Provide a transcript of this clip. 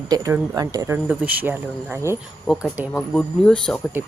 అంటే రెండు విషయాలు ఉన్నాయి. ఒకటేమో గుడ్ న్యూస్, ఒకటి.